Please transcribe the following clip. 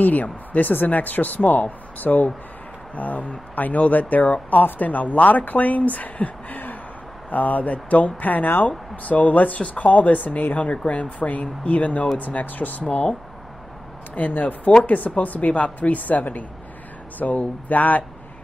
Medium. This is an extra small. So I know that there are often a lot of claims that don't pan out. So let's just call this an 800 gram frame, even though it's an extra small. And the fork is supposed to be about 370. So that